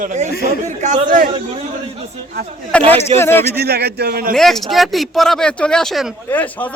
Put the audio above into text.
এই ছবির কাছে। নেক্সট কে টিপ পরাবে, চলে আসেন।